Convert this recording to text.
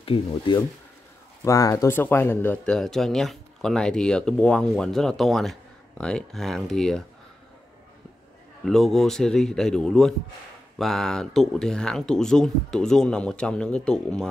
Kỳ nổi tiếng. Và tôi sẽ quay lần lượt cho anh em. Con này thì cái bo nguồn rất là to này. Đấy, hàng thì logo series đầy đủ luôn. Và tụ thì hãng tụ Jun. Tụ Jun là một trong những cái tụ mà.